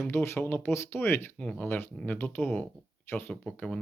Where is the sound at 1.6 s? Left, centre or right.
Left.